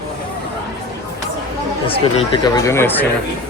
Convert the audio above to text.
স্পিটাল pick আপের জন্য এসছি আমরা।